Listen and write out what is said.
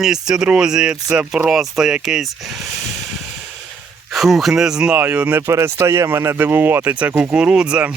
Друзі, це просто якийсь. Хух, не знаю, не перестає мене дивувати ця кукурудза.